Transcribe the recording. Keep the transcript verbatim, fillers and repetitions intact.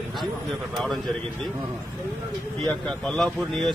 నుంచి మేము ఇక్కడ రావడం జరిగింది. ఈ యొక్క కొల్లాపూర్ నియోజక.